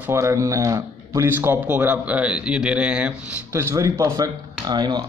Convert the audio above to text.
For an police cop को अगर आप ये दे रहे हैं तो it's very perfect.